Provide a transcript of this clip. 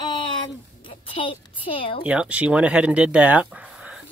And the tape too. Yep, she went ahead and did that.